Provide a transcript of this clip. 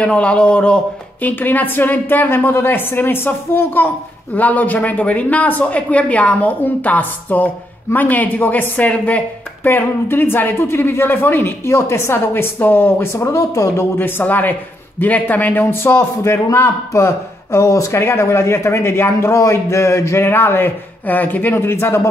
La loro inclinazione interna in modo da essere messa a fuoco, l'alloggiamento per il naso, e qui abbiamo un tasto magnetico che serve per utilizzare tutti i tipi di telefonini. Io ho testato questo prodotto, ho dovuto installare direttamente un software, un'app, ho scaricato quella direttamente di Android generale che viene utilizzata un po'